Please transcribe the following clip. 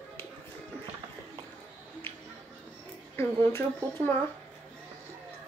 I'm going to put my.